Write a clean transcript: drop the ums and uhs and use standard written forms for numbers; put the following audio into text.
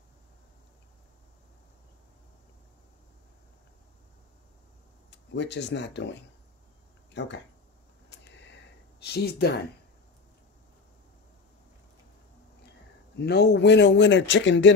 Which is not doing. Okay. She's done. No winner, winner, chicken dinner.